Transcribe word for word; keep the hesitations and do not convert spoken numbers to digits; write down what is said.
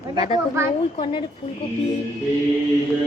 বাঁধাকপি, ওই কর্নারে ফুলকপি।